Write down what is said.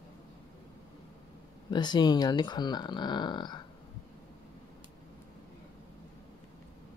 等先，有啲困難啊。